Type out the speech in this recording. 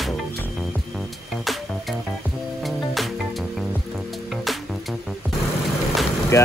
Pose.